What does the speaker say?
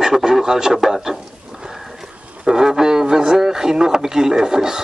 שלו בשולחן שבת. וזה חינוך מגיל 0.